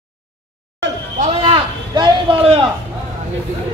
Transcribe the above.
Balayya, Jai Balayya.